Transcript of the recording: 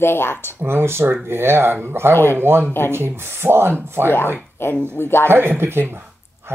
That. And then we started, yeah, and Highway 1 became fun, finally. Yeah, and we got it became